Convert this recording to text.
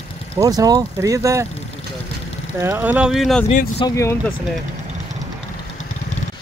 ہور سناؤ، خیریت ہے؟ تے اگلا ویو ناظرین تساں کی ہن دسنے۔